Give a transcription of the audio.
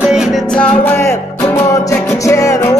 Made in Taiwan. Come on, Jackie Chan.